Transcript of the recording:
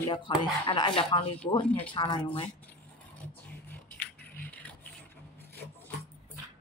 လည်းခေါ်တယ်။ အဲ့တော့ အဲ့လက်ဖောင်းလေးကို ညှပ်ချလိုက်ရုံပဲ။